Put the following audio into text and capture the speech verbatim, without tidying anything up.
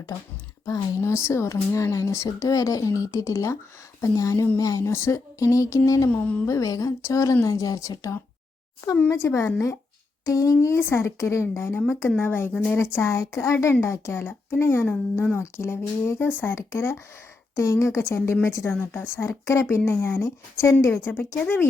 കേട്ടോ. അപ്പോൾ ഐനോസ് ഉറങ്ങുകയാണ്. ഐനോസ് ഇതുവരെ എണീറ്റിട്ടില്ല. അപ്പം ഞാനും ഉമ്മയും ഐനോസ് എണീക്കുന്നതിന് മുമ്പ് വേഗം ചോറുന്നാന്ന് വിചാരിച്ചിട്ടോ. അപ്പം ഉമ്മച്ചി പറഞ്ഞ് തേങ്ങയും ശർക്കര ഉണ്ടായി, നമുക്കെന്നാൽ വൈകുന്നേരം ചായക്ക് അട ഉണ്ടാക്കിയാലോ. പിന്നെ ഞാനൊന്നും നോക്കിയില്ല, വേഗം ശർക്കര തേങ്ങയൊക്കെ ചിരണ്ടി ഉമ്മച്ചി തന്നിട്ടോ. ശർക്കര പിന്നെ ഞാൻ ചിരണ്ടി വെച്ചപ്പോഴേക്കത്.